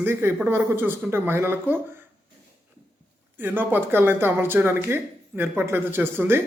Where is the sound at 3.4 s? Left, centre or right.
Right.